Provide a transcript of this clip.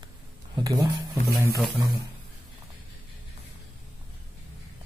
ஓகேவா? இப்போ line draw பண்ணிடுவோம்.